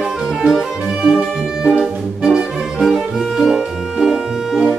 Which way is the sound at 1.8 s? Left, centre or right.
Centre.